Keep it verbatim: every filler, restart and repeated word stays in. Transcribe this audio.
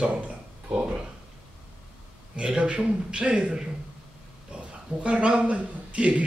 Tha. Po, pra. Ngela kështu, pse i thashë? Po, tha, ku ka radhë, tha, ti e.